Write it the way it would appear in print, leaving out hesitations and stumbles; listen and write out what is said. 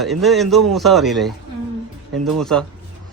എന്തോ മൂസ പറയില്ലേ? എന്ത് മൂസ?